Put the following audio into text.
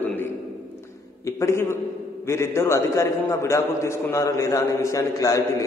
ఉంది. ఇప్పటికీ వీరిద్దరూ అధికారికంగా విడాకులు తీసుకున్నారా లేదా అనే విషయాన్ని క్లారిటీ లేదు.